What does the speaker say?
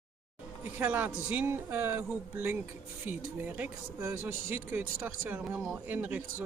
Ik ga laten zien hoe BlinkFeed werkt. Zoals je ziet kun je het startscherm helemaal inrichten.